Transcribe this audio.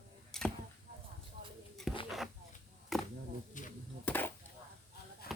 ขออนุญาตลงคลิปนะครับ